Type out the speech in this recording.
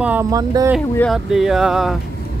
Monday, we are at the